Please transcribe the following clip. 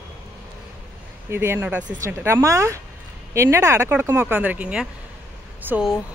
இது என்னோட அசிஸ்டண்ட் ரமா. என்னடா அடக்கொடக்கமாக உட்காந்துருக்கீங்க? ஸோ.